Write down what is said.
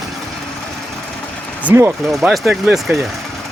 Змокли, о, бачите, як блискає.